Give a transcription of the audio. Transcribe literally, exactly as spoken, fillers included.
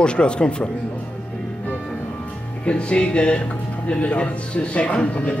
Photographs come from? You can see the, the, the sections of the.